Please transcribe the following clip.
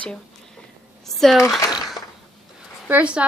So, first off,